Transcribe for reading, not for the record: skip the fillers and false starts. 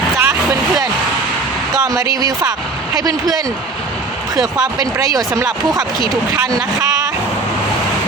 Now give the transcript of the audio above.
จ้าเพื่อนๆ ก็มารีวิวฝากให้เพื่อนๆ เผื่อความเป็นประโยชน์สำหรับผู้ขับขี่ทุกท่านนะคะ